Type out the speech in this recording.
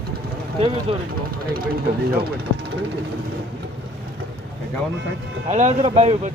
2300 રૂપિયા. જવાનું સાહેબ. હાલે જરા બાયું.